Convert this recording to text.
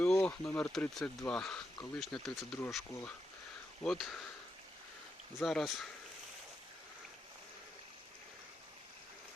Номер 32, колишня 32 школа. От зараз.